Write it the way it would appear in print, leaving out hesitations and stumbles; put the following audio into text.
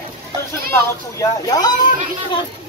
Susunod mga kuya. Yan!